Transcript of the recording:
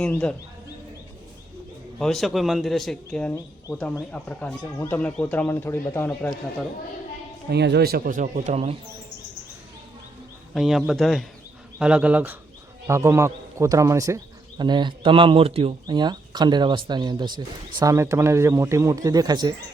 અંદર ભવિષ્ય કોઈ મંદિર હશે કે એની કોતરમણી આ પ્રકારની છે. હું તમને કોતરમણી થોડી બતાવવાનો પ્રયત્ન કરું. અહીંયા જોઈ શકો છો કોતરમણી. અહીંયા બધા અલગ અલગ ભાગોમાં કોતરમણી છે અને તમામ મૂર્તિઓ અહીંયા ખંડેર અવસ્થાની અંદર છે. સામે તમને જે મોટી મૂર્તિ દેખાય છે.